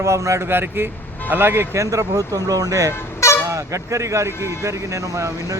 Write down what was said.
చంద్రబాబు నాయుడు గారికి, అలాగే కేంద్ర ప్రభుత్వంలో ఉండే గడ్కరీ గారికి ఇద్దరికి నేను.